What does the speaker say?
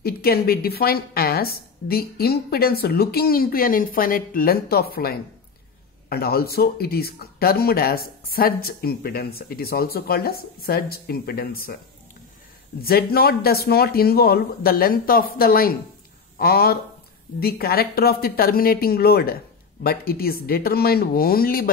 It can be defined as the impedance looking into an infinite length of line, and also it is termed as surge impedance. It is also called as surge impedance. Z0 does not involve the length of the line or the character of the terminating load, but it is determined only by